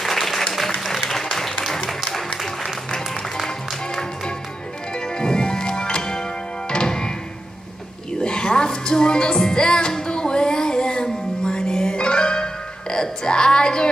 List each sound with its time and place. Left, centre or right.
0.0 s applause: centre
3.4 s music: centre
8.2 s music: left